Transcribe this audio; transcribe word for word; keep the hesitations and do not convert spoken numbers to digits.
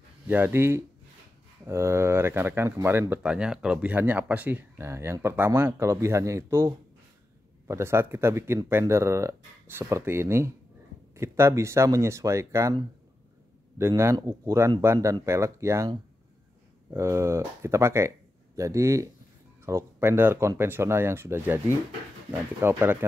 Jadi rekan-rekan kemarin bertanya kelebihannya apa sih? Nah, yang pertama kelebihannya itu pada saat kita bikin fender seperti ini, kita bisa menyesuaikan dengan ukuran ban dan pelek yang eh, kita pakai. Jadi kalau fender konvensional yang sudah jadi, nanti kalau peleknya